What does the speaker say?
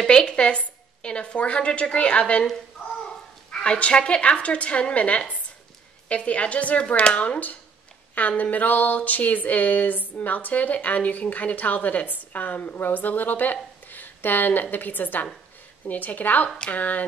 Bake this in a 400-degree oven. I check it after 10 minutes. If the edges are browned and the middle cheese is melted and you can kind of tell that it's rose a little bit, then the pizza's done. Then you take it out and